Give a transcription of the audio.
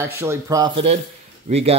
Actually profited. We got